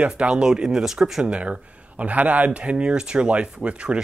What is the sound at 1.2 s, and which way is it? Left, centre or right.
Speech, right.